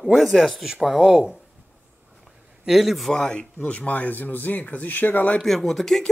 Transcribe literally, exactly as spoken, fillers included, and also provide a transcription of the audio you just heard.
O exército espanhol, ele vai nos maias e nos incas e chega lá e pergunta: quem que